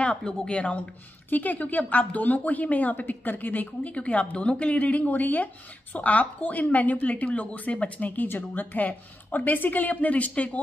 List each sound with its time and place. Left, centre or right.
0.5 s a woman's voice: left